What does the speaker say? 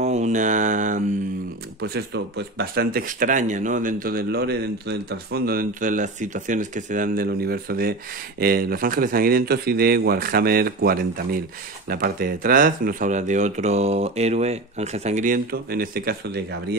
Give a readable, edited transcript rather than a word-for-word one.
Una, pues esto, pues bastante extraña, ¿no? Dentro del lore, dentro del trasfondo, dentro de las situaciones que se dan del universo de Los Ángeles Sangrientos y de Warhammer 40.000. La parte de atrás nos habla de otro héroe, Ángel Sangriento, en este caso de Gabriel.